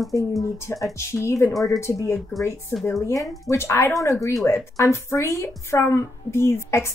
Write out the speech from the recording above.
You need to achieve in order to be a great civilian, which I don't agree with. I'm free from these